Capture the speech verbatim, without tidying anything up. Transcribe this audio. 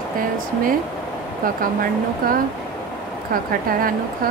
हैं उसमें क का मणनु का, ख खटारानु ख।